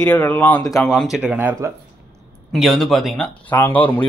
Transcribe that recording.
சீரியல்கள்லாம் வந்து காமிச்சிட்டு இருக்க நேரத்தில் இங்கே வந்து பார்த்தீங்கன்னா ஸ்ட்ராங்காக ஒரு முடிவு.